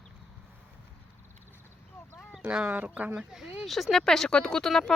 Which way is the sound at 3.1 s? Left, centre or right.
Centre.